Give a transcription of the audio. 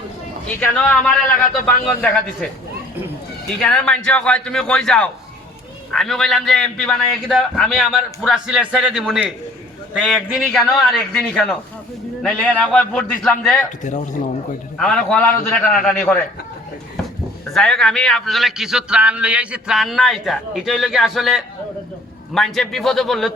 ইখানো আমার এলাকা তো বাঙ্গন দেখা দিছে। ইখানের মানষে কয়, "তুমি কই যাও?" আমি কইলাম যে, "এমপি বানাই কিতা আমি আমার পুরা সিলেট ছেড়ে দিমুনি?" তে একদিনই কেন আর একদিনই কেন, নাইলে এরা কয় ভোট দিছিলাম যে আমার গলার দুটা টানাটানি করে। যাই হোক, আমি আসলে কিছু ত্রাণ লই আইছি, ত্রাণ না এটা, এটা হইল কি আসলে মানষে বিপদে পড়লে।